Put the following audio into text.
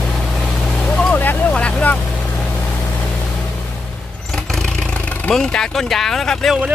โอ้แรงเร็วกว่านะพี่น้อง มึงจากต้นยางนะครับเร็วเร็ว.